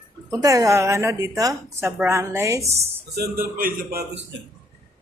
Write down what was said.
Punta ano dito sa Brownlees. Sandal pa yung sapatos niya.